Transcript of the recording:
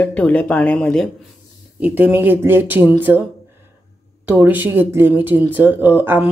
ठेवलं आहे पाण्यामध्ये. इथे मी घेतली आहे चिंच, थोडीशी घेतली आहे मी चिंच.